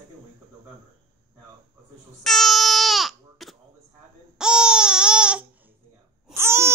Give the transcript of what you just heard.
Second week of November. Now, officials say work all this happened, anything out.